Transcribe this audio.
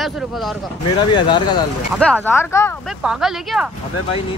सिर्फ 1000 का। मेरा भी 1000 का डाल दे। अबे 1000 का? अबे पागल है क्या? अबे भाई नहीं।